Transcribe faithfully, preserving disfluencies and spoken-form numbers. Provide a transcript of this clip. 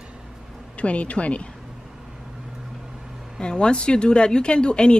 twenty twenty. And once you do that, you can do any.